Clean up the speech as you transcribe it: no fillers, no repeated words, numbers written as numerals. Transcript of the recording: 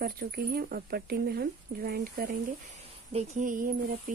कर चुकी हैं और पट्टी में हम ज्वाइंट करेंगे। देखिए ये मेरा।